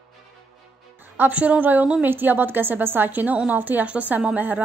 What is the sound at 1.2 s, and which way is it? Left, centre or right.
A woman's voice, right.